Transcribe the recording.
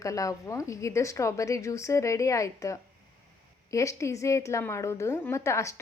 ಅವು. ಈಗ ಇದು strawberry juice ready ಆಯ್ತು. ಎಷ್ಟು ಈಸಿ ಐತ್ಲ ಮಾಡೋದು ಮತ್ತು ಅಷ್ಟು.